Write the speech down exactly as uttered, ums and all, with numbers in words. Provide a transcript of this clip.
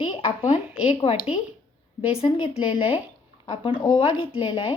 आपण एक वाटी बेसन घेतलेलं आहे, आपण ओवा घेतलेला आहे.